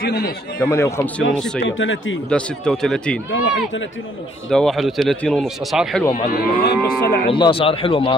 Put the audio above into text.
ونص. 58 ونص. 36. ده 36. ده 31 ونص. ده 31 ونص. أسعار حلوة معلم. والله أسعار حلوة. مع.